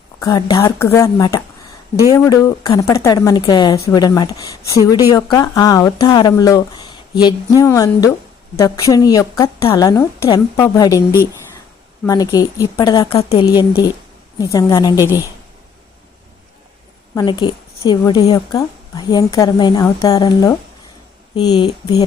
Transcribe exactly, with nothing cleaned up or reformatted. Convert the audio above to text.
ఒక డార్క్గా అన్నమాట. దేవుడు కనపడతాడు మనకి శివుడు అనమాట. శివుడి యొక్క ఆ అవతారంలో యజ్ఞమందు దక్షుని యొక్క తలను త్రెంపబడింది. మనకి ఇప్పటిదాకా తెలియంది నిజంగానండి ఇది. మనకి శివుడి యొక్క భయంకరమైన అవతారంలో ఈ వీర.